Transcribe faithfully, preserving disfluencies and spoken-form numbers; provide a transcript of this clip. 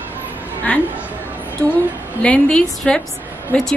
and two lengthy strips which you